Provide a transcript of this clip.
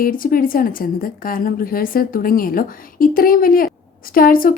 പേടിച്ച് പേടിച്ചാണ് ചെന്നത്. കാരണം റിഹേഴ്സൽ തുടങ്ങിയല്ലോ. ഇത്രയും വലിയ സ്റ്റാർസൊക്കെ.